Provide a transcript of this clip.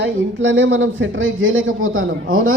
ఇంట్లోనే మనం సెటరైట్ చేయలేకపోతాం, అవునా?